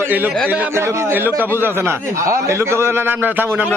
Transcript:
এই লোকটা বুঝতেছে না, এই লোকটা বুঝে না। আপনারা থামুন, আপনারা।